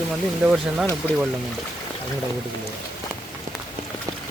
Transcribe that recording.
வந்து இந்த வருஷம் தான் எப்படி வெள்ளம் உண்டு எங்களோட வீட்டுக்குள்ளே.